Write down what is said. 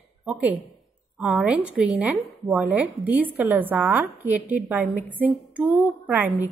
Okay, orange, green and violet. These colors are created by mixing two primary